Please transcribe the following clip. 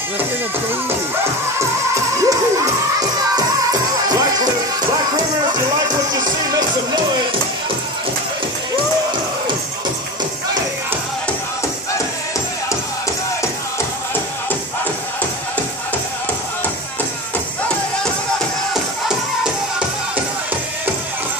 Look at the baby. Black River, if you like what you see, make some noise.